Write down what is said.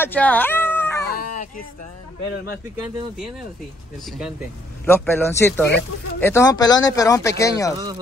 Ah, aquí están. Pero el más picante no tiene, ¿o sí? El picante. Los peloncitos. Estos son pelones, pero son pequeños.